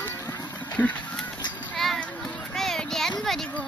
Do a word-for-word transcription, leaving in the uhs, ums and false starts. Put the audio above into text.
Kult. Jeg skal gjøre det igjen, bare gå.